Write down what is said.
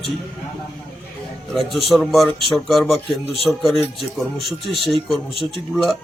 রাজ্য সরকার বা কেন্দ্র সরকারের যে কর্মসূচি, সেই কর্মসূচিগুলা।